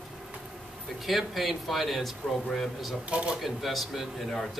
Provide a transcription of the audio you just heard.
The campaign finance program is a public investment in our